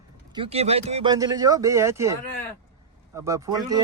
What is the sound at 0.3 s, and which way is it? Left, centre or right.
Speech, centre.